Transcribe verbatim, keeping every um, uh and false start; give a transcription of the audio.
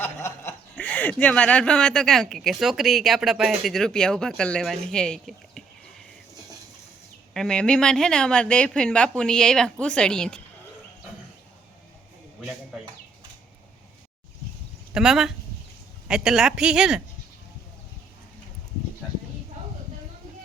જે મારા અરભામાં તો કામ કે કે છોકરી કે આપણા પાસેથી જ રૂપિયા ઊભા કરી લેવાની હે ઈ કે. અમે મહેમાન હે ને અમારા દેવફીન બાપુની આવ્યા કુસળી. તો મામા, આજ તો લાફી હે ને.